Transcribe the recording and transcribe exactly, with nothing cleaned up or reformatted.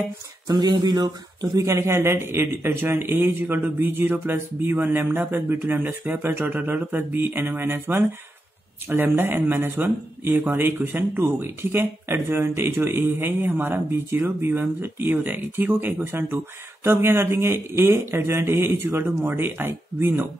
समझिए अभी लोग। तो फिर क्या लिखा है, let adjoint A is equal to B zero plus B one lambda plus B two lambda square plus dot dot dot plus B n minus one lambda n minus one, ये हमारे equation two हो गई, ठीक है। Adjoint जो ए है ये हमारा B zero B one ये हो जाएगी, ठीक हो गया इक्वेशन टू। तो अब क्या कर देंगे, A adjoint A is equal to mod A I, we know।